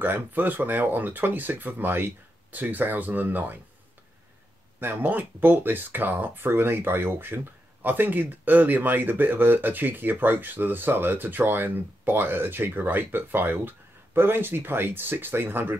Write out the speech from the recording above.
First one out on the 26th of May 2009. Now, Mike bought this car through an eBay auction. I think he'd earlier made a bit of a cheeky approach to the seller to try and buy it at a cheaper rate, but failed. But eventually paid £1,600.